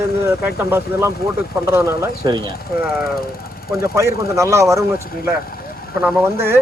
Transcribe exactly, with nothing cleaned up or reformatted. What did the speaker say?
இந்த ஃபேக்டம்பாஸ் இதெல்லாம் போட்டு பண்ணுறதுனால சரிங்க. கொஞ்சம் பயிர் கொஞ்சம் நல்லா வரும்னு வச்சுக்கோங்களேன். இப்போ நம்ம வந்து.